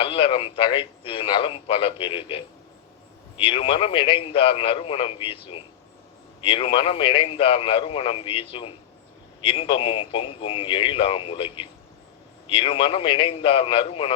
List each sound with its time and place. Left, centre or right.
0.0 s a man's voice: left